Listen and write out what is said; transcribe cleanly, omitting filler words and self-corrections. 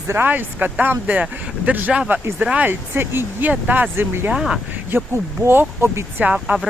Ізраїльська, там, де держава Ізраїль, це і є та земля, яку Бог обіцяв Аврааму.